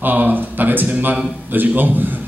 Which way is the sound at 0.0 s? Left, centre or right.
Right.